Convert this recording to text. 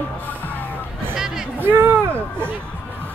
Yeah.